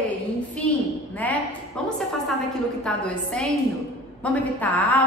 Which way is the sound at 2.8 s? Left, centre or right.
Centre.